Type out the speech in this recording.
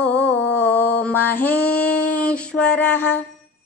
మహేశ్వరః.